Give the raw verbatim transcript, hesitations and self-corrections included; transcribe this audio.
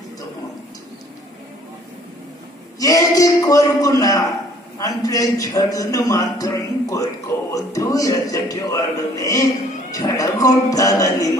ఏది కోరుకున్నా అంటే చెడును మాత్రం కోరుకోవద్దు, ఎదుటి వాళ్ళని చెడగొట్టాలని.